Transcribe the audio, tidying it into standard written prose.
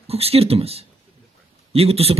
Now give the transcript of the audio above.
Koks skirtumas? Jeigu tu supranti,